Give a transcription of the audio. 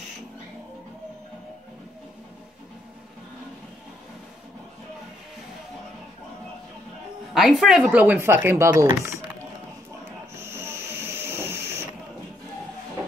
I'm forever blowing fucking bubbles.